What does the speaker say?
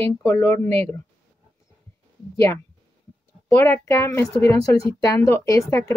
En color negro. Ya. Por acá me estuvieron solicitando esta.